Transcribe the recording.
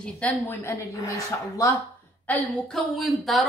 جدا. المهم أنا اليوم ان شاء الله المكون الضروري.